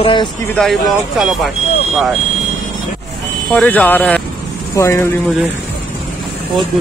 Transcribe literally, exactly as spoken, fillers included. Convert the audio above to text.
रहा है इसकी विदाई ब्लॉग। चलो बाय बाय। और ये जा रहा है फाइनली, मुझे बहुत।